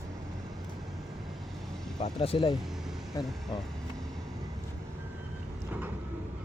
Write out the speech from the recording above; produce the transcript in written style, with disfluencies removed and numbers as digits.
Patras sila eh. Ano? Oh.